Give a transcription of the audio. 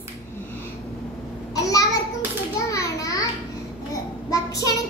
എല്ലാവർക്കും സുഖമാണ്? ഭക്ഷണം.